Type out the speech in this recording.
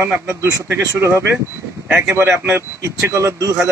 আপনার 200 থেকে শুরু হবে, একেবারে আপনার ইচ্ছে করলে 2000।